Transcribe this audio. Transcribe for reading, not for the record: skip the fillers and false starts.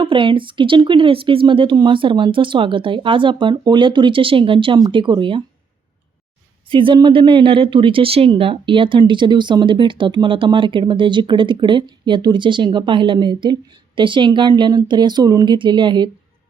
Friends, kitchen queen रेसिपीजमध्ये तुम्हा सर्वांचं स्वागत आहे. आज आपण ओल्या तुरीच्या शेंगांची आमटी करूया. सीझनमध्ये मिळणाऱ्या तुरीच्या शेंगा या थंडीच्या दिवसामध्ये भेटतात. तुम्हाला आता मार्केटमध्ये जिकडे तिकडे या तुरीच्या शेंगा पाहायला मिळतील. त्या शेंगा आणल्यानंतर या सोलून घेतलेल्या आहेत.